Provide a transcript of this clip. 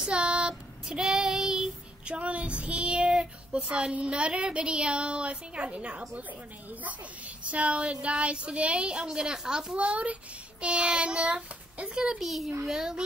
What's up? Today, John is here with another video. I think I did not upload 4 days. So, guys, today I'm gonna upload, and it's gonna be really